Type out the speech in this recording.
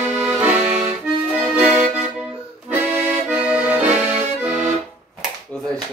Was hast